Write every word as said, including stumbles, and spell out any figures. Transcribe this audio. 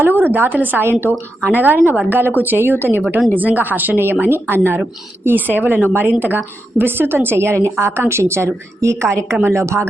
పలువురు దాతల సాయంతో అణగారిన వర్గాలకు చేయూతనివ్వటం నిజంగా హర్షణీయమని అన్నారు. ఈ సేవలను మరింతగా విస్తృతం చేయాలని ఆకాంక్షించారు. ఈ కార్యక్రమంలో భాగంగా.